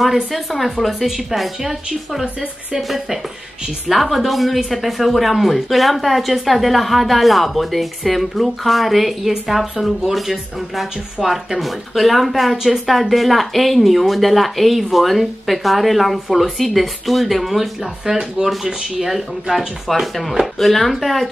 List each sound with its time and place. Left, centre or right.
0.0 s speech: centre
3.9 s speech: centre
18.0 s speech: centre
18.9 s speech: centre